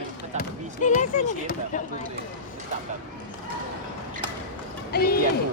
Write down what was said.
มันจับแบบ V นี่เล่นเส้น shape แบบดูเลยจับแบบ ไอ้ เปลี่ยน